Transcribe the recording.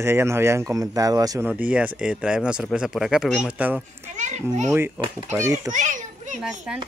Ellas nos habían comentado hace unos días traer una sorpresa por acá, pero hemos estado muy ocupaditos. Bastante.